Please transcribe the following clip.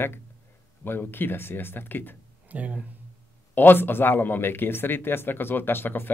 Vajon ki veszélyeztet kit? Igen. Az az állam, amely kényszeríti ezt az oltásnak a